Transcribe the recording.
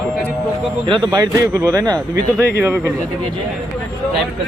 এটা তো বাইরে থেকে খুলবো, তাই না? তো ভিতর থেকে কিভাবে খুলবো? প্রাইভেট।